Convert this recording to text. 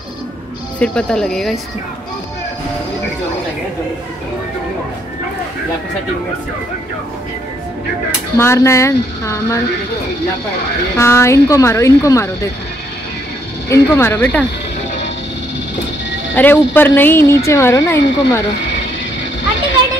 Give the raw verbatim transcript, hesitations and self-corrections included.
फिर पता लगेगा इसको। मारना है, हाँ मारो, हाँ इनको मारो, इनको मारो, देखो इनको मारो बेटा। अरे ऊपर नहीं, नीचे मारो ना, इनको मारो।